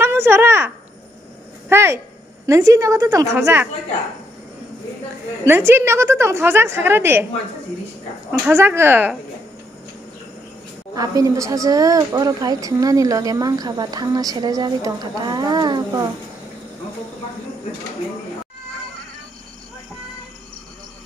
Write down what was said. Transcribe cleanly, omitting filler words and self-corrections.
Tamo chora? Hei, nwng chini nogo to tongthokjak. Nwng chini nogo to tongthokjak sagra de. Tongthokjak. Apini bwsajwk oro phai thwngnani loge mankha ba thangna selejagwi tongkha ta bo.